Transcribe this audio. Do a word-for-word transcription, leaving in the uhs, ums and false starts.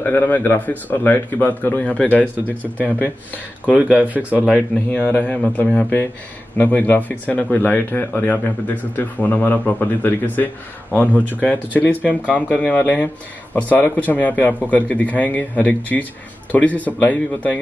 अगर मैं ग्राफिक्स और लाइट की बात करूँ यहाँ पे गाइस, तो देख सकते हैं यहाँ पे कोई ग्राफिक्स और लाइट नहीं आ रहा है, मतलब यहाँ पे ना कोई ग्राफिक्स है ना कोई लाइट है। और आप यहाँ पे देख सकते हो फ़ोन हमारा प्रॉपरली तरीके से ऑन हो चुका है। तो चलिए इस पर हम काम करने वाले हैं और सारा कुछ हम यहाँ पे आपको करके दिखाएंगे, हर एक चीज़, थोड़ी सी सप्लाई भी बताएंगे।